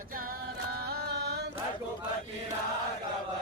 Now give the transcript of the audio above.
Raghupati Raghava.